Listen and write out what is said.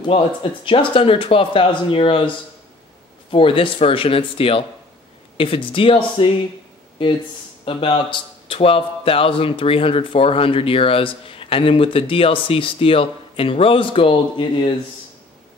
Well, it's just under 12,000 euros for this version in steel. If it's DLC, it's about 12,300, 400 euros. And then with the DLC steel in rose gold, it is